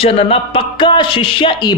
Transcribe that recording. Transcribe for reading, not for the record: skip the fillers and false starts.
ಪಕ್ಕಾ ಶಿಷ್ಯ ಈ.